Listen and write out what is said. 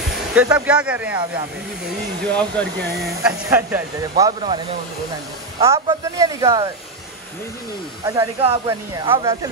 ये सब क्या कर रहे हैं आप यहाँ पे? जी भाई, जो आप करके आए हैं। अच्छा, बाल बनवाने में बोला। आपका तो नहीं है निकाह? नहीं जी नहीं। अच्छा, निकाह आपका नहीं है, आप वैसे।